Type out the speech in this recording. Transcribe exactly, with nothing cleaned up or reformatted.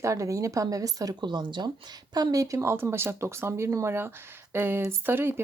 De yine pembe ve sarı kullanacağım. Pembe ipim Altınbaşak doksan bir numara. Ee, sarı ipim